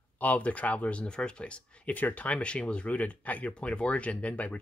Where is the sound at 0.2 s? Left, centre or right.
Left.